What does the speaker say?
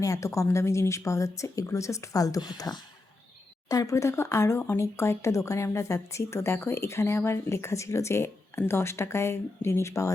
এত কম দামি জিনিস পাওয়া যাচ্ছে, এগুলো জাস্ট ফালতু কথা। তারপরে দেখো আরও অনেক কয়েকটা দোকানে আমরা যাচ্ছি। তো দেখো এখানে আবার লেখা ছিল যে 10 টাকায় জিনিস পাওয়া।